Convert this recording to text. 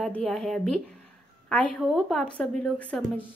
दिया है अभी। I hope आप सभी लोग समझ।